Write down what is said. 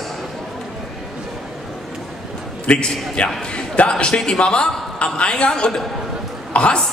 Links, ja. Da steht die Mama am Eingang und hast.